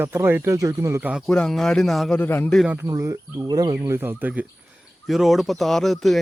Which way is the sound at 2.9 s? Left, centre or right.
Right.